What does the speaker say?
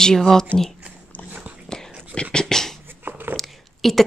Животни. И